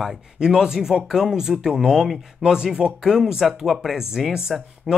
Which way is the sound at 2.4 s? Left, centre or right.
Right.